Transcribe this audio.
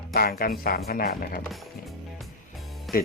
ต่างกัน 3 ขนาดนะครับ